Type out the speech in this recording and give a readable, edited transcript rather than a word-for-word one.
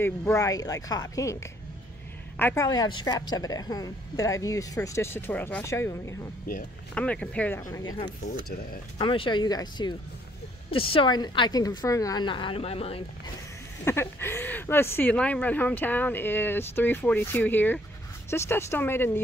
Bright, like hot pink. I probably have scraps of it at home that I've used for stitch tutorials. I'll show you when we get home. Yeah. I'm going to compare that when I get home. Looking forward to that. I'm going to show you guys too. Just so I can confirm that I'm not out of my mind. Let's see. Lion Brand Hometown is $3.42 here. Is this stuff still made in the